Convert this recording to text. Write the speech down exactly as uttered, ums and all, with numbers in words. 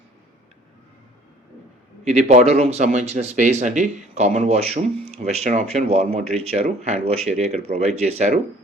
ఇది powder room సంబంధించిన space అండి. Common washroom, western option, wall mounted ఇచ్చారు. Hand wash area ఇక్కడ ప్రొవైడ్ చేశారు.